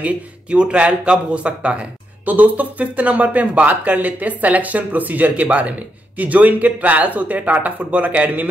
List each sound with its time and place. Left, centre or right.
0.0 s speech: right